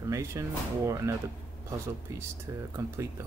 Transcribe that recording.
Information or another puzzle piece to complete the